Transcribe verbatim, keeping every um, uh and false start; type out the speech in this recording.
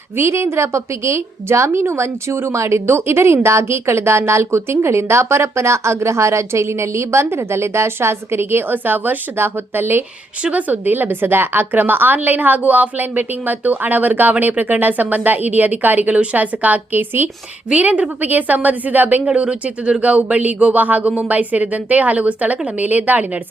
ವೀರೇಂದ್ರ ಪಪ್ಪಿಗೆ ಜಾಮೀನು ಮಂಜೂರು ಮಾಡಿದ್ದು, ಇದರಿಂದಾಗಿ ಕಳೆದ ನಾಲ್ಕು ತಿಂಗಳಿಂದ ಪರಪ್ಪನ ಅಗ್ರಹಾರ ಜೈಲಿನಲ್ಲಿ ಬಂಧನದಲ್ಲಿದ್ದ ಶಾಸಕರಿಗೆ ಹೊಸ ವರ್ಷದ ಹೊತ್ತಲ್ಲೇ ಶುಭ ಸುದ್ದಿ ಲಭಿಸಿದೆ. ಅಕ್ರಮ ಆನ್ಲೈನ್ ಹಾಗೂ ಆಫ್ಲೈನ್ ಬೆಟ್ಟಿಂಗ್ ಮತ್ತು ಹಣ ವರ್ಗಾವಣೆ ಪ್ರಕರಣ ಸಂಬಂಧ ಇಡಿ ಅಧಿಕಾರಿಗಳು ಶಾಸಕ ಕೆಸಿ ವೀರೇಂದ್ರ ಪಪ್ಪಿಗೆ ಸಂಬಂಧಿಸಿದ ಬೆಂಗಳೂರು, ಚಿತ್ರದುರ್ಗ, ಹುಬ್ಬಳ್ಳಿ, ಗೋವಾ ಹಾಗೂ ಮುಂಬೈ ಸೇರಿದಂತೆ ಹಲವು ಸ್ಥಳಗಳ ಮೇಲೆ ದಾಳಿ ನಡೆಸಿದ್ದಾರೆ.